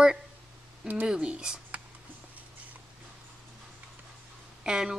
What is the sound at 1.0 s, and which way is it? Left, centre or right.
Speech, centre.